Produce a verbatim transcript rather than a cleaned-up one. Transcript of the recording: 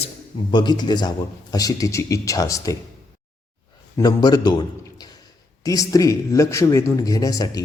बघितले जावं अशी तिची इच्छा असते. नंबर दोन, ती स्त्री लक्ष वेधून घेण्यासाठी.